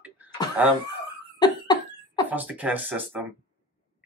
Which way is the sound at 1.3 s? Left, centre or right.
Centre.